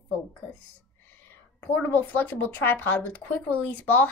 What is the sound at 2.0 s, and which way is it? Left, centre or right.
Speech, left.